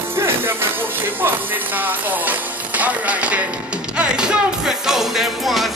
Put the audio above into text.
Tell them we push it, bust it all out. Alright then. Hey, some press how them want.